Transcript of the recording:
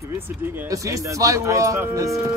Gewisse Dinge Es ist 2 Uhr.